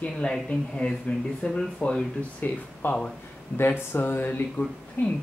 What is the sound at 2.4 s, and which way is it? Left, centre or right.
Speech, left.